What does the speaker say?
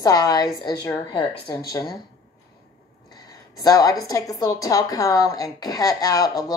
Size as your hair extension. So I just take this little tail comb and cut out a little.